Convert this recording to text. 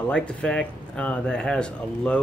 I like the fact that it has a low